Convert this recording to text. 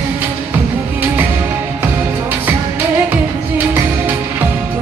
그 얘기 또 설레게 하지.